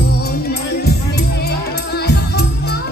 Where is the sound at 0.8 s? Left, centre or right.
Left.